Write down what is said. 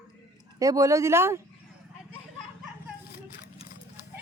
हे बोलव तिला.